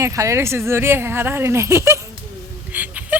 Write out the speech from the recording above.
খাড়ে রয়েছে, জড়িয়ে হারাহারি নেই।